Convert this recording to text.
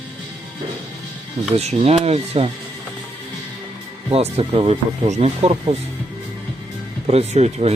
Зачиняються. Пластиковий потужний корпус. Працюють.